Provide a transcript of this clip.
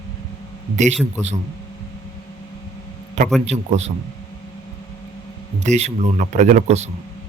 దేశం కోసం, ప్రపంచం కోసం, దేశంలో ఉన్న ప్రజల కోసం.